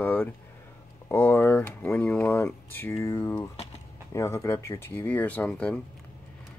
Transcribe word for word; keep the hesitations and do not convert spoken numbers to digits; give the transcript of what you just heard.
Mode, or when you want to, you know, hook it up to your T V or something.